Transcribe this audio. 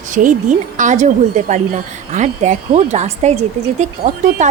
সেই দিন আজও ভুলতে পারি না। আর দেখো রাস্তায় যেতে যেতে কত।